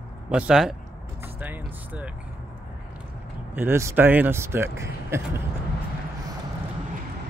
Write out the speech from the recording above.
What's that? It's staying stick. It is staying a stick.